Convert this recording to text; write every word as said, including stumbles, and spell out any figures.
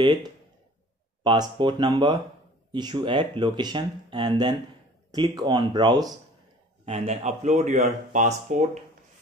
Date, passport number, issue at location, and then click on browse and then upload your passport.